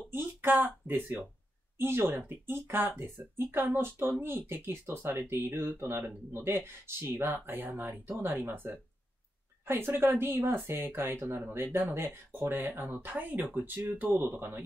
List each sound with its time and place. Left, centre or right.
0.1 s speech: right